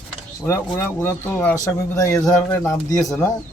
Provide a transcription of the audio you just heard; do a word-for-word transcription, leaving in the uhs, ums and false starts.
ওরা ওরা ওরা তো আসামি বোধহয় এজাহারের নাম দিয়েছে না?